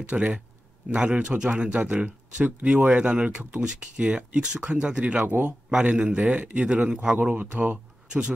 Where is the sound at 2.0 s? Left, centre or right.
Right.